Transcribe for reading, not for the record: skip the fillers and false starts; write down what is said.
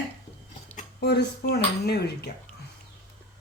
ഒരു സ്പൂൺ എണ്ണ ഒഴിക്കാം.